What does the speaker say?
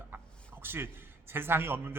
혹시 세상이 없는데.